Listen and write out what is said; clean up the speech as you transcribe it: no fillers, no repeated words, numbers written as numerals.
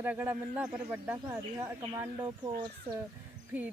रगड़ा मिलना पर बड्डा भारी हा कमांडो फोर्स। फ्ही।